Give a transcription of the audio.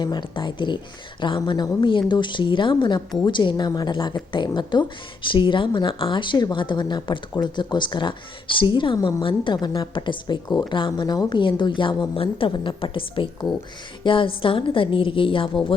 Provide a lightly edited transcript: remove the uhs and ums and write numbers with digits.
ಮಾಡ್ತಾ ಇದ್ದೀರಿ. ರಾಮನವಮಿಯಂದು ಶ್ರೀರಾಮನ ಪೂಜೆಯನ್ನು ಮಾಡಲಾಗುತ್ತೆ ಮತ್ತು ಶ್ರೀರಾಮನ ಆಶೀರ್ವಾದವನ್ನು ಪಡೆದುಕೊಳ್ಳೋದಕ್ಕೋಸ್ಕರ ಶ್ರೀರಾಮ ಮಂತ್ರವನ್ನು ಪಠಿಸಬೇಕು. ರಾಮನವಮಿಯಂದು ಯಾವ ಮಂತ್ರವನ್ನು ಪಠಿಸಬೇಕು, ಯಾವ ಸ್ನಾನದ ನೀರಿಗೆ ಯಾವ